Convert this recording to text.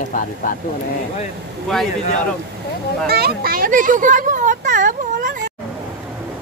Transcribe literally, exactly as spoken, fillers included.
Phản phản tôi này. Quay video đâu. Tay tay. Đi chú coi bộ tải bộ.